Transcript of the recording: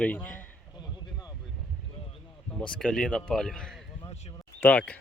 Москалі на палю. Так.